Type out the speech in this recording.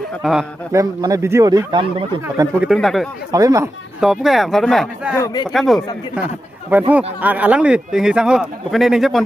Klem mane video di kam do mati. Pen pu kitur dak. Ave ma. To pu ke, sar me. Pakan bu. Pen pu alangli, Inghi sangho. Kopine ningje pon.